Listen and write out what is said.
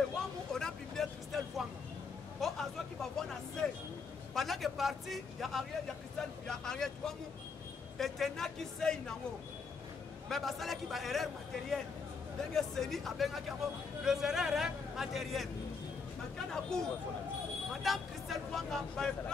Wamu, on a publié Christelle Vuanga o azwaki bavoix na se pendant que parti ya Christelle, ya Henriette Wamu etenaki sei Nango, mais basalaki ba erreur matérielle, ndenge CENI abengaki yango les erreurs matérielles. Bake na cour, madame Christelle Vuanga.